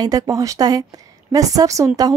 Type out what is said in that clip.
तक पहुंचता है। मैं सब सुनता हूँ।